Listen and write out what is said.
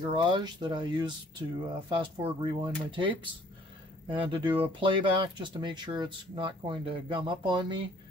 Garage that I use to fast forward rewind my tapes and to do a playback just to make sure it's not going to gum up on me.